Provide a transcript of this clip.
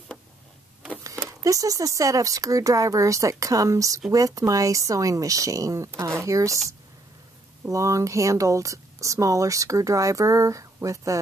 This is the set of screwdrivers that comes with my sewing machine. Here's long-handled smaller screwdriver with a